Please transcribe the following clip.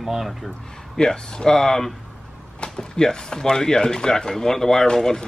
Monitor. Yes. Yes. Yeah, exactly. One of the wire will run to